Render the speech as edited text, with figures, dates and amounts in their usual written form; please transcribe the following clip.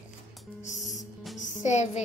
7.